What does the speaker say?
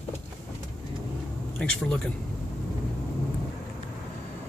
Thanks for looking.